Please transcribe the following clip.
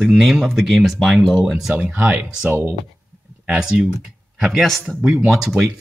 The name of the game is buying low and selling high. So as you have guessed, we want to wait.